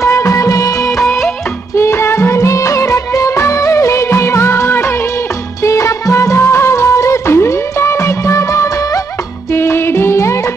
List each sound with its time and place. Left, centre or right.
0.0 s music of bollywood: left
9.5 s music: left